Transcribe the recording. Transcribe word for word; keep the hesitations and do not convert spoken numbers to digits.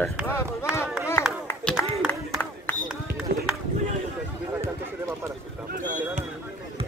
Vamos, vamos, vamos.